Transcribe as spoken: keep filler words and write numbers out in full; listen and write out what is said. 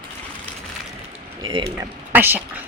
ഇത് പശ.